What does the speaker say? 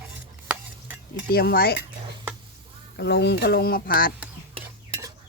ที่เตรียมไว้ ก็ลงมาผัด